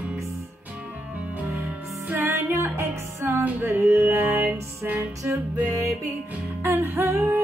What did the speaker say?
Sign your X on the line, Santa baby, and hurry.